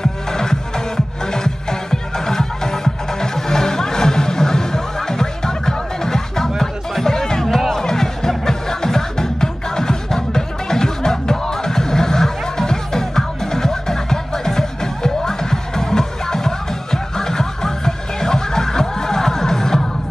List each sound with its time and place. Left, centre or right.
0.0 s music: centre